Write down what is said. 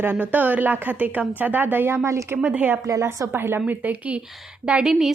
मित्रांनो, तर लाखात एक आमचा दादा या मालिकेमध्ये आपल्याला असं पाहायला मिळतंय की डॅडीनी.